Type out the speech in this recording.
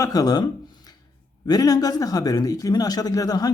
Bakalım. Verilen gazete haberinde iklimin aşağıdakilerden hangi